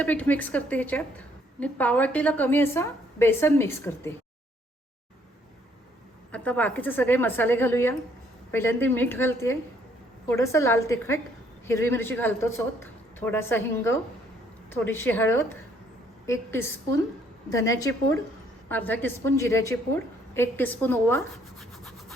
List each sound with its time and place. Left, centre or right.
0.0 s a woman's voice: centre
6.3 s a woman's voice: centre
20.3 s rub: centre